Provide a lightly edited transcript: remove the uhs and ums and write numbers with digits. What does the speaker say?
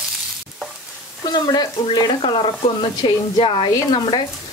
ഇപ്പോൾ നമ്മുടെ ഉള്ളിയുടെ കളറൊക്കെ ഒന്ന് ചേഞ്ചായി. നമ്മുടെ